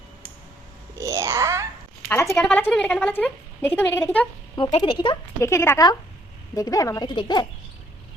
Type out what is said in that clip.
পালাচ্ছে কেন? পালাচ্ছে রে মেয়েটা, কেন পালাচ্ছে রে? দেখি তো মেয়েটাকে, দেখি তো মুখটা একটু দেখি তো, দেখি এদিকে তাকাও, দেখবে মামাটা একটু দেখবে।